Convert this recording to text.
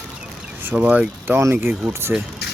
সবাই টনিকে ঘুরছে।